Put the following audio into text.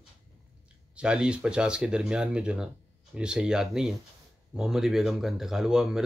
40-50 के दरमियान में जो ना, मुझे सही याद नहीं है, मोहम्मदी बेगम का इंतकाल हुआ।